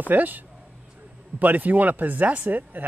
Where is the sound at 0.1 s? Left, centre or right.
Right.